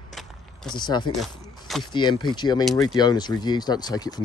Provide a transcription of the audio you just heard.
As I say, I think they're 50 mpg. I mean, read the owner's reviews, don't take it from